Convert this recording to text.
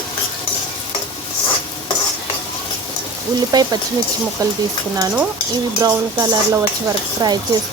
ఉల్లిపాయ పచ్చిమిర్చి ముక్కలు తీసుకున్నాను. ఇవి బ్రౌన్ కలర్లో వచ్చే వరకు ఫ్రై.